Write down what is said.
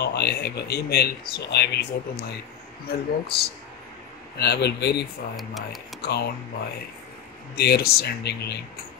Now I have an email, so I will go to my mailbox and I will verify my account by their sending link.